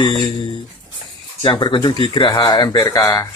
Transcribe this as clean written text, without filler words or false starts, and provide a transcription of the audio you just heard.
Yang berkunjung di Graha MBRK.